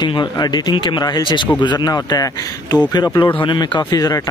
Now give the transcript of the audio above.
Editing के मराहिल से इसको गुजरना होता है, तो फिर अपलोड होने में काफ़ी ज़रा।